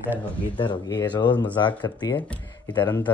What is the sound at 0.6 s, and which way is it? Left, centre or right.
Speech, centre.